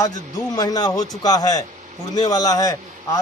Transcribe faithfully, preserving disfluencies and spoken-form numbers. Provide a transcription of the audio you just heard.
आज दो महीना हो चुका है, पुरने वाला है। आज।